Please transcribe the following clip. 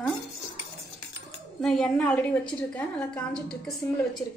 நான் எண்ணெய் ஆல்ரெடி வச்சுட்ருக்கேன், நல்லா காஞ்சிட்ருக்கு, சிம்மில் வச்சுருக்கேன்.